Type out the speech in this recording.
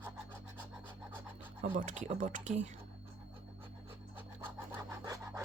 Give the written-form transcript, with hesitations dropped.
Oboczki, oboczki.